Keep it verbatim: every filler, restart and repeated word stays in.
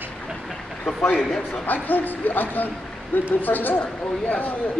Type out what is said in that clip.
The fight against them. I can't, I can't, that- that's It's right just- there. Oh, yes. Oh, yeah.